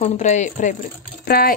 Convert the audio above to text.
Falando pra